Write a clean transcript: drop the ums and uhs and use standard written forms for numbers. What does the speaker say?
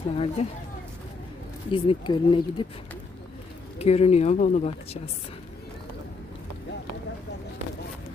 Nerede? İznik Gölü'ne gidip görünüyor mu onu bakacağız.